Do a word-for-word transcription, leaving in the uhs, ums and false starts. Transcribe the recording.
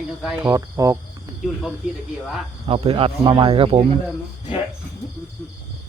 ถอดออก เอาไปอัดมาใหม่ครับผม